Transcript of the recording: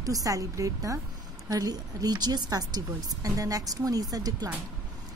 To celebrate the religious festivals. And the next one is the decline.